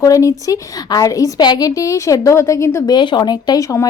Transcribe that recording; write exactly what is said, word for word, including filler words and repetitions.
করে নিচ্ছি। আর এই স্প্যাগেটি সেদ্ধ হতে কিন্তু বেশ অনেকটাই সময়।